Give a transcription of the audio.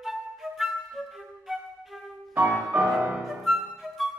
(no speech)